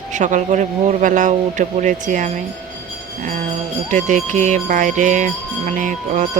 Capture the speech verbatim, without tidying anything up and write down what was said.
সকাল করে ভোরবেলাও উঠে পড়েছি আমি। উঠে দেখি বাইরে মানে কত।